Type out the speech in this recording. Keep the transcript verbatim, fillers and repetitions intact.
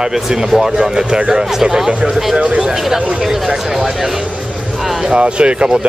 I've been seeing the blogs on the Tegra and stuff like that. And the cool thing about the camera that I was trying to show you, uh, I'll show you a couple of.